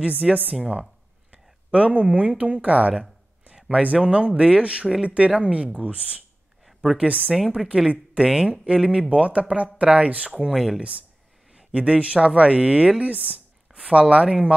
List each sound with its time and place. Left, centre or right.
0.0 s speech: right
3.5 s a sound: centre
3.8 s speech: right
6.6 s a sound: centre
7.1 s speech: right
10.3 s speech: centre
11.5 s speech: right
13.7 s speech: centre